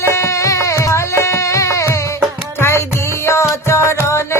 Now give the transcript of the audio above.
ঠাই দিও চরণে।